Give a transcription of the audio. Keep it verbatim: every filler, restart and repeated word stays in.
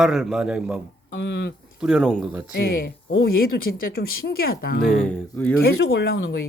만약에 막 음, 뿌려놓은 것 같이. 예. 오, 얘도 진짜 좀 신기하다. 네. 그 여기 계속 올라오는 거예요.